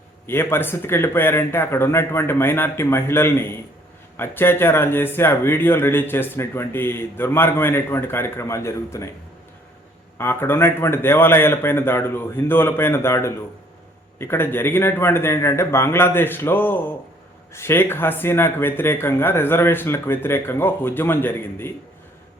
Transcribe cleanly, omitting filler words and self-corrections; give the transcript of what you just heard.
ఏ పరిస్థితికి వెళ్ళిపోయారంటే అక్కడ ఉన్నటువంటి మైనార్టీ మహిళల్ని అత్యాచారాలు చేసి ఆ వీడియోలు రిలీజ్ చేస్తున్నటువంటి దుర్మార్గమైనటువంటి కార్యక్రమాలు జరుగుతున్నాయి. అక్కడ ఉన్నటువంటి దేవాలయాలపైన దాడులు, హిందువులపైన దాడులు. ఇక్కడ జరిగినటువంటిది ఏంటంటే బంగ్లాదేశ్లో షేక్ హసీనాకు వ్యతిరేకంగా, రిజర్వేషన్లకు వ్యతిరేకంగా ఒక ఉద్యమం జరిగింది.